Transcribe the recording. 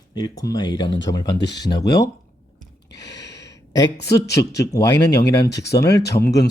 1,a라는 점을 반드시 지나고요. X축, 즉 y는 0이라는 직선을 점근.